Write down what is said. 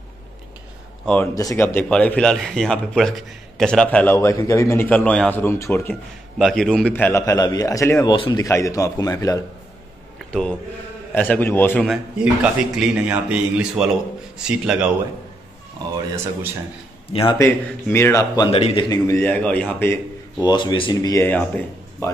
और जैसे कि आप देख पा रहे हैं फिलहाल यहाँ पे पूरा कचरा फैला हुआ है, क्योंकि अभी मैं निकल रहा हूँ यहाँ से रूम छोड़ के। बाकी रूम भी फैला फैला भी है। चलिए मैं वॉशरूम दिखाई देता हूँ आपको मैं फ़िलहाल। तो ऐसा कुछ वॉशरूम है, ये भी काफ़ी क्लीन है। यहाँ पे इंग्लिश वाला सीट लगा हुआ है और ऐसा कुछ है। यहाँ पे मिरर आपको अंदर ही देखने को मिल जाएगा और यहाँ पे वॉश बेसिन भी है यहाँ पे।